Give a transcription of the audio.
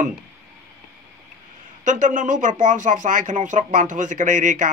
ទន្ទឹមនឹងនោះ ប្រព័ន្ធផ្សព្វផ្សាយក្នុងស្រុកបានធ្វើសេចក្តីរាយការណ៍។